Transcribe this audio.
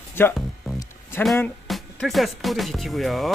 자, 차는 트렉사스 포드 GT고요.